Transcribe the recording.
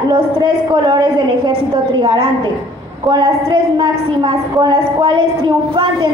Los tres colores del ejército trigarante, con las tres máximas con las cuales triunfante.